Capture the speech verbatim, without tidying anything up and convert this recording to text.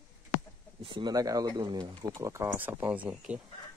Em cima da gaiola do meu. Vou colocar o alçapãozinho aqui.